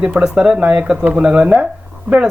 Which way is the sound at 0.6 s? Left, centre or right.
Right.